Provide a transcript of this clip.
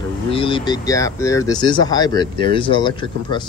A really big gap there. This is a hybrid. There is an electric compressor.